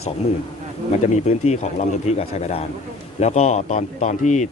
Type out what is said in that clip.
20,000 มันจะมีพื้นที่ของลำสนธิกับชัยบาดาล แล้วก็ตอนที่